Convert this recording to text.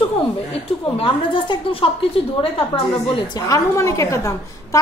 একটু কমবে, একটু কমবে। আমরা জাস্ট একদম সবকিছু ধরে তারপর আমরা বলেছি আনুমানিক একটা দাম।